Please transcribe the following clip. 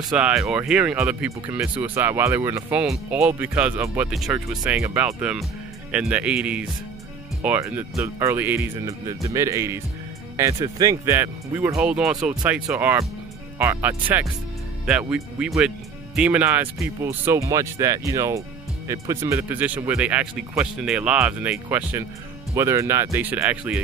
Suicide or hearing other people commit suicide while they were in the phone, all because of what the church was saying about them in the 80s or in the early 80s and the mid 80s. And to think that we would hold on so tight to our text that we would demonize people so much that, you know, it puts them in a position where they actually question their lives and they question whether or not they should actually